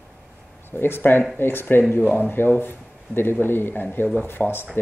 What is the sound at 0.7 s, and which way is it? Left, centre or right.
Speech, left.